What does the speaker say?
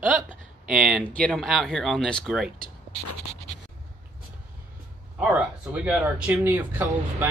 Up and get them out here on this grate. All right, so we got our chimney of coals.